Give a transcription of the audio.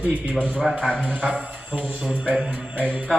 ที่ปีวันสุราษฎร์ธานีนะครับ โทร 081 8